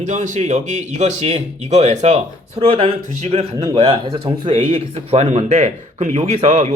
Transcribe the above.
방정식 여기 이것이 이거에서 서로 다른 두 식을 갖는 거야. 그래서 정수 A의 개수 구하는 건데, 그럼 여기서 요